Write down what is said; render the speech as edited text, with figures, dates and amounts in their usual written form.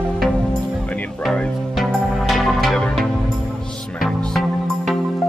Onion fries, put them together, smacks.